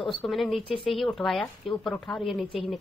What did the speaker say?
उसको मैंने नीचे से ही उठवाया कि ऊपर उठा और ये नीचे ही।